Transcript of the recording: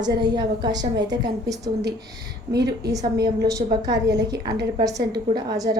హాజరయ్యే అవకాశం అయితే కనిపిస్తుంది. మీరు ఈ సమయంలో శుభకార్యాలకి 100% కూడా హాజరు.